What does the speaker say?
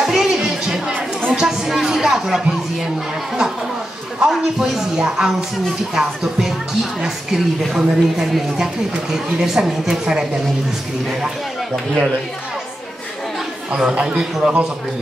Gabriele dice: non c'ha significato la poesia mia. No, ogni poesia ha un significato per chi la scrive fondamentalmente, anche perché diversamente farebbe a meno di scriverla. Gabriele, allora hai detto una cosa bellissima.